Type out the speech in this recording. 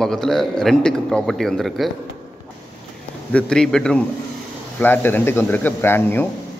பக்கத்தில் ரெண்ட்டுக்கு ப்ராப்பர்ட்டி வந்திருக்கு. இது 3 பெட்ரூம் ஃப்ளாட்டு ரெண்டுக்கு வந்திருக்கு, பிராண்ட் நியூ.